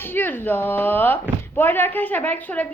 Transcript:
Başlıyoruz. Bu arada arkadaşlar belki sorabilirsiniz.